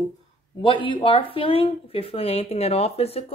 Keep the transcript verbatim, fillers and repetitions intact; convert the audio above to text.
What you are feeling, if you're feeling anything at all physical.